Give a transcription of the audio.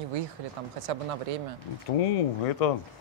Не выехали там хотя бы на время? Ну, это.